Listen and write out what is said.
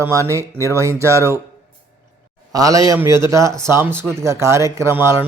నిర్వహించారు. ఆలయం ఎదుట సాంస్కృతిక కార్యక్రమాలను.